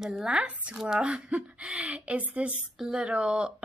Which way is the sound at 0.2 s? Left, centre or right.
Centre.